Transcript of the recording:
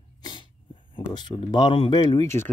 It goes to the bottom, barely reaches.